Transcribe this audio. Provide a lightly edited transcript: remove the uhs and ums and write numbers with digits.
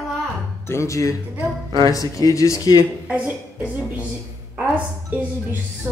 Lá. Entendi. Entendeu? Ah, esse aqui diz que as exibições.